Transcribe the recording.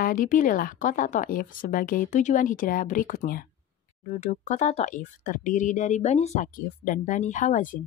Dipilihlah kota Taif sebagai tujuan hijrah berikutnya. Penduduk kota Taif terdiri dari Bani Sakif dan Bani Hawazin.